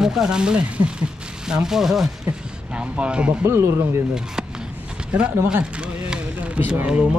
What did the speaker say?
Muka sambelnya. Nampol soalnya. Nampol. Babak belur dong dia ntar. Ya Pak, udah makan? Oh iya, udah. Bismillah.